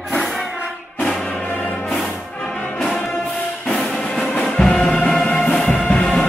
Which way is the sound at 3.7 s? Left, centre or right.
Centre.